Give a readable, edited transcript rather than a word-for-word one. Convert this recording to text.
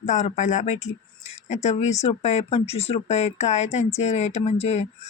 10 रुपयाला भेटली. नाही तर 20 रुपये, 25 रुपये काय त्यांचे रेट म्हणजे.